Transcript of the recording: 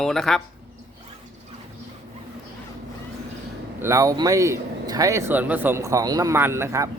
นะครับ เราไม่ใช้ส่วนผสมของน้ำมันนะครับ